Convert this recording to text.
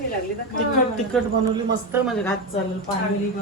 तिखट तिखट बनवली मस्त, म्हणजे घात चालेल पाणी.